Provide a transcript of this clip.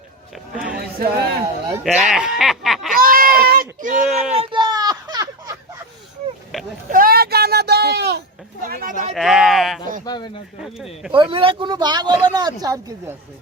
ওই মেয়েরা কোনো ভাগ হবে না, 4 কেজি আছে।